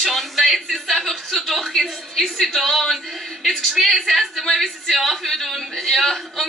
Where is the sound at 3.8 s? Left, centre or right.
Centre.